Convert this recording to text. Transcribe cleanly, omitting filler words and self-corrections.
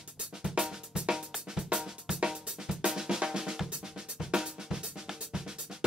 (no speech)